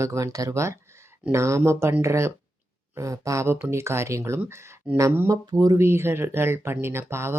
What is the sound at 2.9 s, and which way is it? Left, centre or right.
Speech, right.